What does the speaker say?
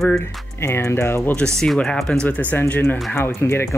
And we'll just see what happens with this engine and how we can get it going.